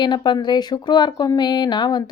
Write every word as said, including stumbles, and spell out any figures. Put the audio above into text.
ಏನಪ್ಪ ಅಂದರೆ ಶುಕ್ರವಾರಕ್ಕೊಮ್ಮೆ ನಾವಂತೂ.